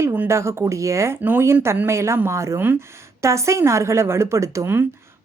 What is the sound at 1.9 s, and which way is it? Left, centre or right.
Speech, right.